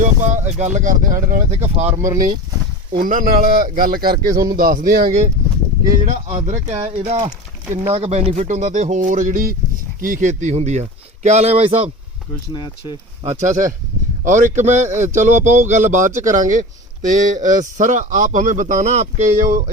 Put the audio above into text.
ਆਪਾਂ ਗੱਲ ਕਰਦੇ ਹਾਂ, ਸਾਡੇ ਨਾਲ ਇੱਥੇ ਇੱਕ ਫਾਰਮਰ ਨੇ, ਉਹਨਾਂ ਨਾਲ ਗੱਲ ਕਰਕੇ ਤੁਹਾਨੂੰ ਦੱਸ ਦਿਆਂਗੇ ਕਿ ਜਿਹੜਾ ਅਦਰਕ ਹੈ, ਇਹਦਾ ਕਿੰਨਾ ਕੁ ਬੈਨੀਫਿਟ ਹੁੰਦਾ ਤੇ ਹੋਰ ਜਿਹੜੀ ਕੀ ਖੇਤੀ ਹੁੰਦੀ ਆ। ਕੀ ਹਾਲ ਹੈ ਭਾਈ ਸਾਹਿਬ? कुछ नहीं, अच्छे। ਅੱਛਾ, और ਇੱਕ ਮੈਂ ਚਲੋ ਆਪਾਂ ਉਹ ਗੱਲ ਬਾਅਦ ਚ ਕਰਾਂਗੇ ਤੇ सर, आप हमें बताना आपके जो।